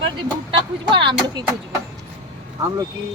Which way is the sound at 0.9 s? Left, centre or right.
Right.